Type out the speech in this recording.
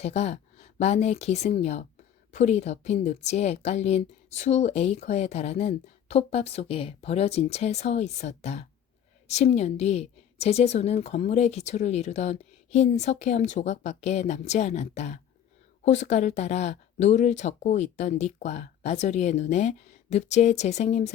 채가 만의 기슭 옆 풀이 덮인 늪지에 깔린 수 에이커에 달하는 톱밥 속에 버려진 채 서 있었다. 10년 뒤 제재소는 건물의 기초를 이루던 흰 석회암 조각밖에 남지 않았다. 호숫가를 따라 노를 젓고 있던 닉과 마조리의 눈에 늪지의 재생림.